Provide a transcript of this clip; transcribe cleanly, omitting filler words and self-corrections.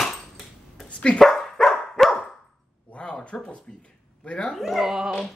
Speak. Wow, triple speak. Lay down. Wow.